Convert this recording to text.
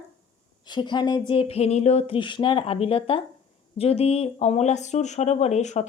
সেখানে যে ফেনিল তৃষ্ণার আবিলতা। যদি অমলাশ্রুর সরোবরে শত।